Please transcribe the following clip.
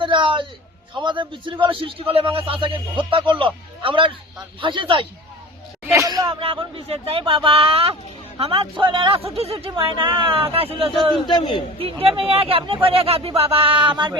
সমাজে বিশৃঙ্খলা সৃষ্টি করলো এবং চাচাকে হত্যা করলো, আমরা ফাঁসি চাই। আমরা এখন বিচার চাই বাবা। আমার ছেলেরা ছুটি ছুটি ময়না কাছিল। তিনটে মেয়ে। তিনটে মেয়ে কেমনি করে খাবি বাবা আমার।